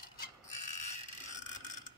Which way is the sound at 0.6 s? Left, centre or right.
Centre.